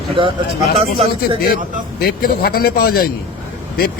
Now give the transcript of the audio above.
27 তারিখ থেকে দেবকে তো ঘাটালে পাওয়া যায়নি, দেবকে।